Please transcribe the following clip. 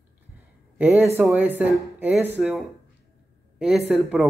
Eso es el problema.